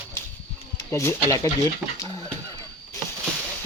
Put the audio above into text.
จะยึดอะไรก็ยึด